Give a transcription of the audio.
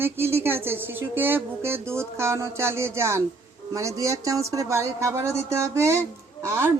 কি লেখা আছে? শিশুকে বুকের দুধ খাওয়ানো চালিয়ে যান, মানে 2-1 চামচ করে বাড়ির খাবারও দিতে হবে আর।